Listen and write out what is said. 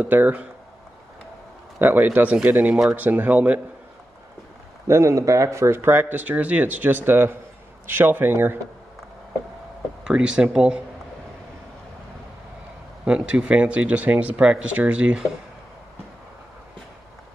There. That way it doesn't get any marks in the helmet. Then in the back for his practice jersey, it's just a shelf hanger. Pretty simple. Nothing too fancy, just hangs the practice jersey.